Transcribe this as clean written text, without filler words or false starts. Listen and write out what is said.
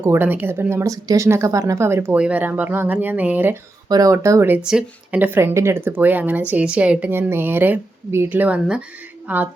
കൂടെ നിൽക്കുന്നത്. പിന്നെ നമ്മുടെ സിറ്റുവേഷനൊക്കെ പറഞ്ഞപ്പോൾ അവർ പോയി വരാൻ പറഞ്ഞു. അങ്ങനെ ഞാൻ നേരെ ഒരു ഓട്ടോ വിളിച്ച് എന്റെ ഫ്രണ്ടിന്റെ അടുത്ത് പോയി. അങ്ങനെ ചേച്ചിയായിട്ട് ഞാൻ നേരെ വീട്ടിൽ വന്ന്.